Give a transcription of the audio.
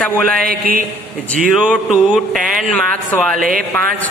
बोला है कि 0 to 10 marks वाले 5।